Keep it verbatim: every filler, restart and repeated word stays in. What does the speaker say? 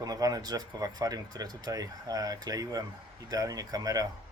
Planowane drzewko w akwarium, które tutaj e, kleiłem, idealnie kamera.